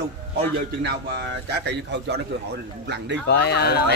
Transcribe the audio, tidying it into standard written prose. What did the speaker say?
Thôi giờ chừng nào mà trả tiền thôi cho nó cơ hội một lần đi. Coi.